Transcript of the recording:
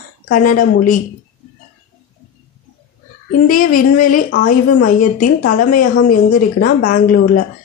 கன்னட மொழி. இந்திய விண்வெளி ஆய்வு மையத்தின் தலைமையகம் எங்கே இருக்குன்னா பெங்களூரில்.